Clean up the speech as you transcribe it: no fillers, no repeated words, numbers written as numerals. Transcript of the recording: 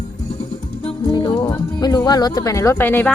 ไม่รู้ว่ารถจะไปไหนรถไปในบ้าน